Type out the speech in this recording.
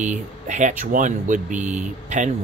Hatch 1 would be pen